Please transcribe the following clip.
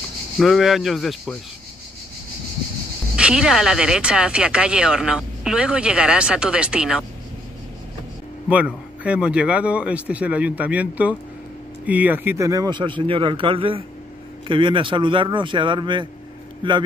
9 años después. Gira a la derecha hacia calle Horno. Luego llegarás a tu destino. Bueno, hemos llegado, este es el ayuntamiento y aquí tenemos al señor alcalde que viene a saludarnos y a darme la